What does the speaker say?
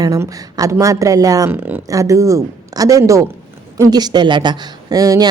അതുമാത്രമല്ല അതെന്തോ എനിക്കിഷ്ടമല്ല കേട്ടോ. ഞാൻ.